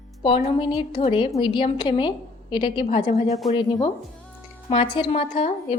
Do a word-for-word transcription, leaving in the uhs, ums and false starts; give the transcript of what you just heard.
পনেরো মিনিট ধরে মিডিয়াম ফ্লেমে এটাকে ভাজা ভাজা করে নেব। মাছের মাথা।